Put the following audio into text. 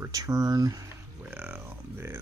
Return. Well,